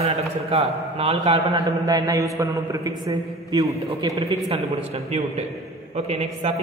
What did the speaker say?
Atoms இருக்கா? நாலு carbon atom இருந்தால் என்ன யூஸ் பண்ணணும்? ப்ரிஃபிக்ஸு பியூட். ஓகே, ப்ரிஃபிக்ஸ் கண்டுபிடிச்சிட்டேன், பியூட். Okay, next.